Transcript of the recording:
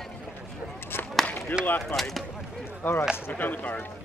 You're the last fight. All right. We found the card.